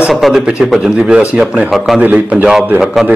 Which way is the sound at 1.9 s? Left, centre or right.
Centre.